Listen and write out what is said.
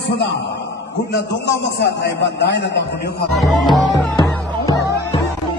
Swna, gutna dungclou mak sa thei bandaina ta kaniw kha.